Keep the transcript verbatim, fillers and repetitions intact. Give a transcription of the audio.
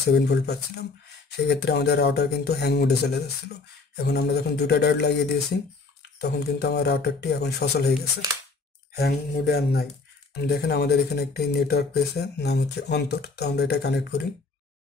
Seven volt পাচ্ছিলাম। সেক্ষেত্রে আমাদের রাউটার কিন্তু হ্যাং মোডে চলে যাচ্ছিলো। এখন আমরা যখন দুটা ডায়োড লাগিয়ে দিয়েছি তখন কিন্তু আমার রাউটারটি এখন সচল হয়ে গেছে, হ্যাং মোডে আর নাই। দেখেন আমাদের এখানে একটি নেটওয়ার্ক পেয়েছে, নাম হচ্ছে অন্তর। তো আমরা এটা কানেক্ট করি।